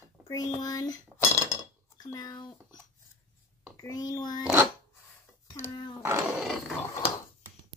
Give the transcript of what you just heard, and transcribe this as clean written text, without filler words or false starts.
Green one, come out. Green one, come out.